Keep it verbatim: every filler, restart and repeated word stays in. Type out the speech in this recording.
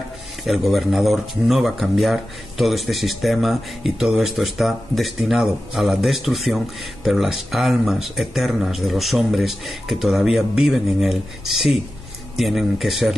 El gobernador no va a cambiar, todo este sistema y todo esto está destinado a la destrucción, pero las almas eternas de los hombres que todavía viven en él sí tienen que ser.